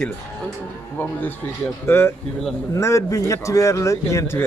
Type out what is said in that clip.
La. On va vous expliquer après. Nawet bi 3 weer la, 4 weer.